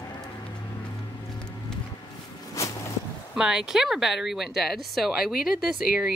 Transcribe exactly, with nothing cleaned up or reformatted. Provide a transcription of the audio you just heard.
My camera battery went dead, so I weeded this area.